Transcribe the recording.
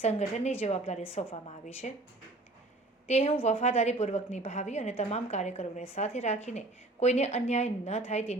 સંગઠનની જવાબદારી સોંપવામાં આવી છે તે હું વફાદારીપૂર્વક નિભાવી અને તમામ કાર્યકરોને સાથે રાખીને કોઈને અન્યાય ન થાય તે.